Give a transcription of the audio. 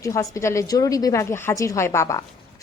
হসপিটালের জরুরি বিভাগে হাজির হয় বাবা।